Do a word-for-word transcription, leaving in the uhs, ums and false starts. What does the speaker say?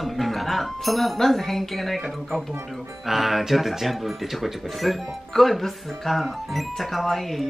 もいるから、そのまず偏見がないかどうかをボールを。ああ、ちょっとジャブってちょこちょこちょこちょこ。すっごいブスかめっちゃ可愛い。